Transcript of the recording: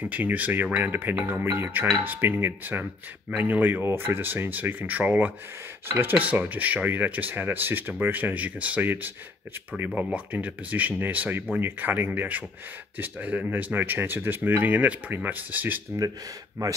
Continuously around depending on whether you're spinning it manually or through the CNC controller. So let's just sort of just show you that, just how that system works. And as you can see, it's pretty well locked into position there. So when you're cutting the actual, just, and there's no chance of this moving. And that's pretty much the system that most